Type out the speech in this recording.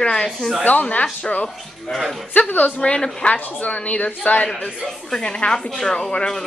Nice, and it's all natural. Except for those random patches on either side of his freaking happy curl or whatever.